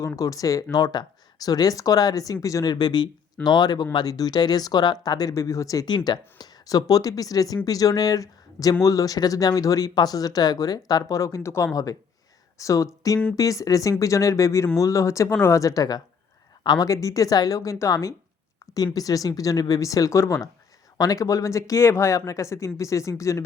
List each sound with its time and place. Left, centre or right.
0.0 s speech: left
2.6 s speech: left
3.9 s speech: left
5.3 s speech: left
6.1 s speech: left
11.7 s speech: left